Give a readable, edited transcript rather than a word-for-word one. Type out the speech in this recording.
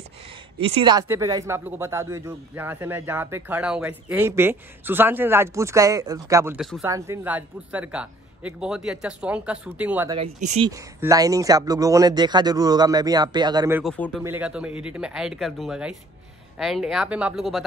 इसी रास्ते पे गाइस मैं आप लोगों को बता दूं, जो जहाँ से मैं जहाँ पे खड़ा हूँ गाइस, यहीं पे सुशांत सिंह राजपूत का, क्या बोलते हैं, सुशांत सिंह राजपूत सर का एक बहुत ही अच्छा सॉन्ग का शूटिंग हुआ था गाइस। इसी लाइनिंग से आप लोगों ने देखा जरूर होगा। मैं भी यहाँ पे अगर मेरे को फोटो मिलेगा तो मैं एडिट में ऐड कर दूंगा गाइस। एंड यहाँ पे मैं आप लोगों को बता